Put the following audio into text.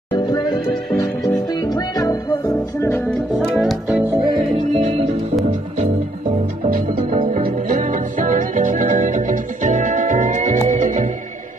Speak without words and then silence.